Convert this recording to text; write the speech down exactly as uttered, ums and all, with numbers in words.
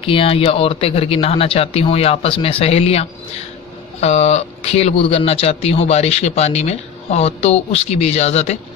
या औरतें घर की नहाना चाहती हों या आपस में सहेलियाँ खेल कूद करना चाहती हों बारिश के पानी में, और तो उसकी भी इजाज़त है।